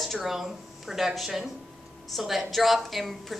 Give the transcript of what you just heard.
Progesterone production, so that drop in